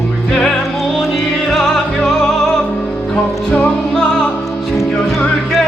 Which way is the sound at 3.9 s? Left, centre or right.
Centre.